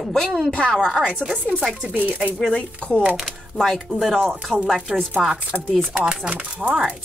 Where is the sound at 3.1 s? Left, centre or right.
Centre.